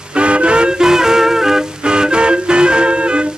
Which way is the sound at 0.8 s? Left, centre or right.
Centre.